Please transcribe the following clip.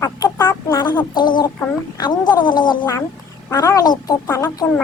Baghdad நரகத்தில் இருக்கும் அறிஞர்களையெல்லாம் வரவழைத்து தனக்கு.